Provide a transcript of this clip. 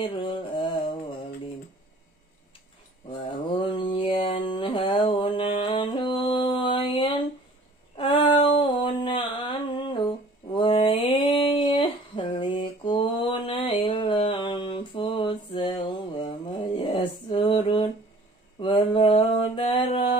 الأولين. وهم ينهون عنه وينأون عنه وإن يهلكون إلا أنفسهم وما يشعرون. ولو ترى.